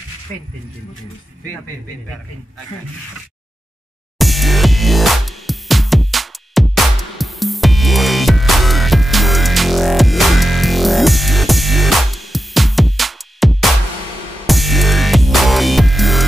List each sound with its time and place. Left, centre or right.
4.2 s music: centre